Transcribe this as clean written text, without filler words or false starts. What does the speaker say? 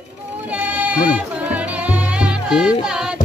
कि।